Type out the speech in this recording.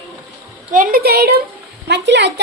ரெண்டு சைடும் மச்சில.